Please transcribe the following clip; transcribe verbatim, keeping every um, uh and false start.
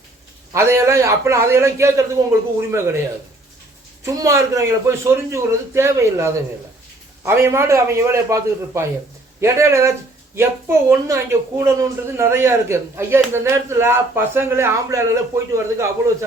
அதையெல்லாம் அப்பெல்லாம் அதையெல்லாம் கேட்கறதுக்கு உங்களுக்கு உரிமை கிடையாது. சும்மா இருக்கிறவங்கள போய் சொரிஞ்சு விடுறது தேவையில்லாத வேலை. அவங்க மாடு அவங்க வேலையை பார்த்துக்கிட்டு இருப்பாங்க. இடையில ஏதாச்சும் எப்போ ஒன்று அங்கே கூடணுன்றது நிறையா இருக்குது. ஐயா, இந்த நேரத்தில் பசங்களே ஆம்பளை ஆளுகளே போயிட்டு வர்றதுக்கு அவ்வளோ.